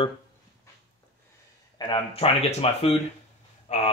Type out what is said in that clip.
And I'm trying to get to my food.